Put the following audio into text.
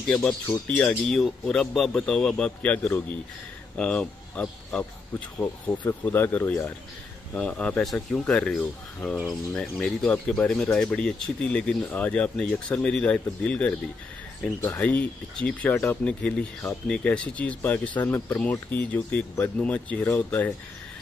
कि अब आप छोटी आ गई हो और अब आप बताओ अब आप क्या करोगी। आप कुछ खौफ खुदा करो यार, आप ऐसा क्यों कर रहे हो? मेरी तो आपके बारे में राय बड़ी अच्छी थी, लेकिन आज आपने यकसर मेरी राय तब्दील कर दी। इंतहाई चीप शॉट आपने खेली। आपने एक ऐसी चीज़ पाकिस्तान में प्रमोट की जो कि एक बदनुमा चेहरा होता है।